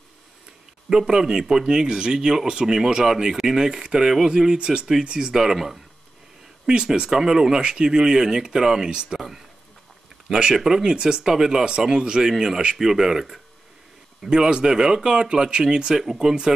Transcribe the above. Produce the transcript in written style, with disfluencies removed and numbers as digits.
Dopravní podnik zřídil 8 mimořádných linek, které vozily cestující zdarma. My jsme s kamerou navštívili jen některá místa. Naše první cesta vedla samozřejmě na Špilberk. Byla zde velká tlačenice u.